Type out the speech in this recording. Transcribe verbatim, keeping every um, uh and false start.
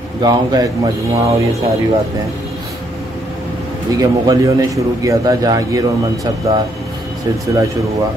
गांव का एक मजमुआ और ये सारी बातें, ठीक है। मुग़लियों ने शुरू किया था, जहांगीर और मनसबदार सिलसिला शुरू हुआ।